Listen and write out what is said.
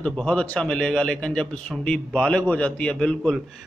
तो बहुत अच्छा मिलेगा, लेकिन जब सुंडी बालिग हो जाती है बिल्कुल।